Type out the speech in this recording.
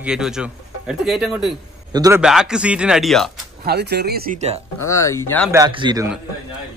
കയറ്റി വെച്ചു. എടുത്ത് കയറ്റങ്ങോട്ട്. എന്തൊരു ബാക്ക് സീറ്റിന് അടിയാ. അത് ചെറിയ സീറ്റാ. അതാ ഞാൻ ബാക്ക് സീറ്റിന്ന്.